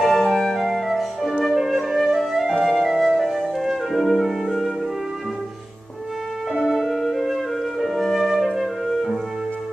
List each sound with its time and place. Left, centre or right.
0.0 s music: centre
0.6 s music: centre
6.7 s music: centre